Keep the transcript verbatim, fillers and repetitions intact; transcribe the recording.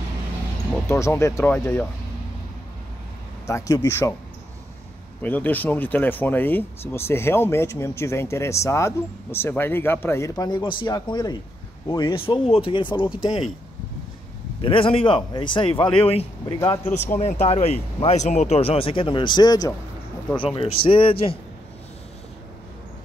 Motorzão Detroit aí, ó. Tá aqui o bichão. Depois eu deixo o número de telefone aí. Se você realmente mesmo tiver interessado, você vai ligar pra ele pra negociar com ele aí. Ou esse ou o outro que ele falou que tem aí. Beleza, amigão? É isso aí, valeu, hein? Obrigado pelos comentários aí. Mais um motorzão, esse aqui é do Mercedes, ó. Motorzão Mercedes.